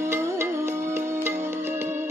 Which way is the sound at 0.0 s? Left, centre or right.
Right.